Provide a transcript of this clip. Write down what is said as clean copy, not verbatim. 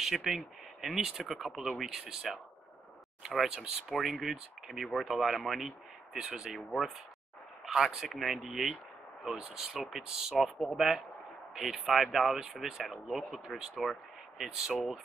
Shipping, and these took a couple of weeks to sell. All right, some sporting goods can be worth a lot of money. This was a Worth Toxic 98. It was a slow pitch softball bat. Paid $5 for this at a local thrift store. It sold.